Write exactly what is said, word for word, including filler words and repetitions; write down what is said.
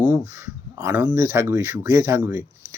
খুব আনন্দে থাকবে, সুখে থাকবে।